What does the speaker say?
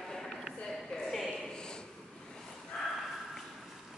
Sit. Good. Stay.